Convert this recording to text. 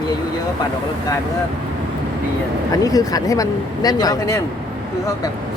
มีอายุเยอะก็ปั่นออกกำลังกายมันก็ ดีอ่ะ อันนี้คือขันให้มันแน่นหน่อย จะล็อกให้แน่น คือเขาแบบ